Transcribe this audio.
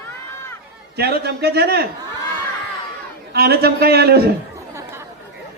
ચહેરો ચમકે છે ને? આને ચમકાઈ આલ્યો છે.